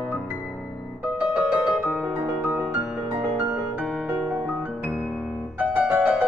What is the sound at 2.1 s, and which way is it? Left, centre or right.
Music, right.